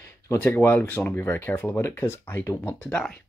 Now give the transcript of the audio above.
It's going to take a while because I want to be very careful about it because I don't want to die.